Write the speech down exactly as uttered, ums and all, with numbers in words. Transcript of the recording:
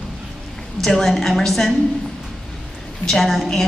Dylan Emerson, Jenna.